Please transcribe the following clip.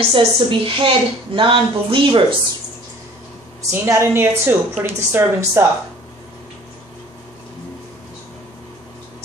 It says to behead non-believers. Seen that in there too. Pretty disturbing stuff.